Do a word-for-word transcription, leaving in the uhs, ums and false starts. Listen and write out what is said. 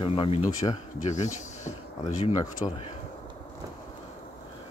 Na minusie dziewięć, ale zimno jak wczoraj.